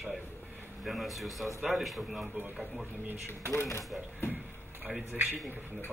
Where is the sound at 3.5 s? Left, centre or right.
Left.